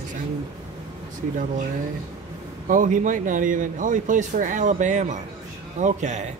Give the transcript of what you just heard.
NCAA. Oh, he might not even. Oh, he plays for Alabama. Okay.